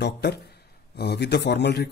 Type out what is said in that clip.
Doctor with the formal.